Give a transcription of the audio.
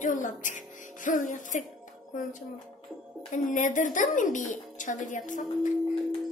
Yol yaptık. Yol yaptık. Konuşamadım. Yani Nether'da mı bir çadır yapsam?